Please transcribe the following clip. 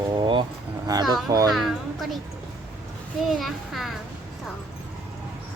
หางทุกคน สองหางก็ดิ นี่นะหางสอง